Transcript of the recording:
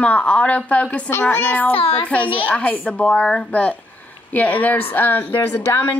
My autofocusing right now because I hate the blur, but yeah, there's a diamond.